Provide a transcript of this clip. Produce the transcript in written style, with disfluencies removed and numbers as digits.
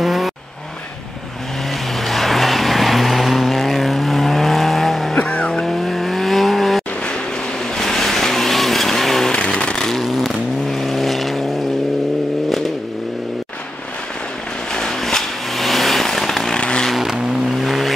(no speech)